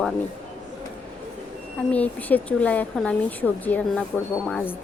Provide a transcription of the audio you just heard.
আমি এই পিসের চুলায় এখন আমি সবজি রান্না করব মাছ।